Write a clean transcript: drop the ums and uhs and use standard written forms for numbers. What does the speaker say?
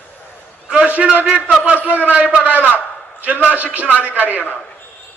कशी नदी तपासलं की नाही बघायला जिल्हा शिक्षण अधिकारी येणार.